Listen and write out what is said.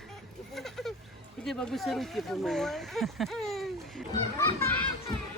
Іди, бабуся руки помиє.